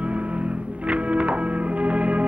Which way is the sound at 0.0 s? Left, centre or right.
Right.